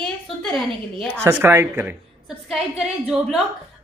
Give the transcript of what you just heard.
सुनते रहने के लिए सब्सक्राइब करें, सब्सक्राइब करें जो ब्लॉग।